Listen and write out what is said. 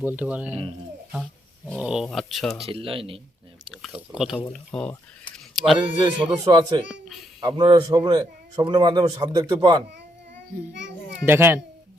বলতে পারে? হ্যাঁ। ও আচ্ছা। চিল্লায়নি, কথা বলে। কথা বলে, ও। বাড়ির যে সদস্য আছে, আপনারা স্বপ্নের মাধ্যমে সাপ দেখতে পান? দেখেন।